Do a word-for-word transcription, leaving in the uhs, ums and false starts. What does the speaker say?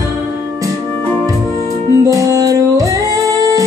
But when